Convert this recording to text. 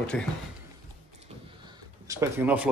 Expecting an awful